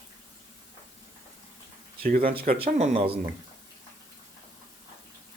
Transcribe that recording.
Çekirdeğini çıkartacaksın mı onun ağzından?